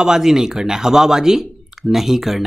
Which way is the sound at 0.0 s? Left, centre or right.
Centre.